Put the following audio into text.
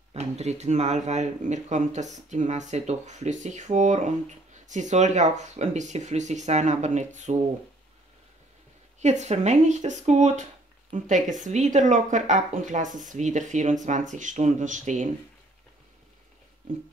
Beim dritten Mal, weil mir kommt die Masse doch flüssig vor und sie soll ja auch ein bisschen flüssig sein, aber nicht so. Jetzt vermenge ich das gut und decke es wieder locker ab und lasse es wieder 24 Stunden stehen. Und